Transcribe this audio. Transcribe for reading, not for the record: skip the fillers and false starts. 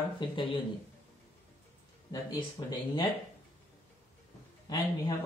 Filter unit. That is for the inlet. And we have